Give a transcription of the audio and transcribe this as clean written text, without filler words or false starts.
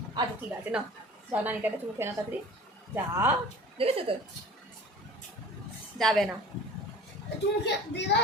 আচ্ছা ঠিক আছে, না যাও, নানিকে একটা চুমু খেয়ে নাও তাড়াতাড়ি। যাও, দেখেছো তো, যাবে না। চুমু খেয়ে দিয়ে দাও।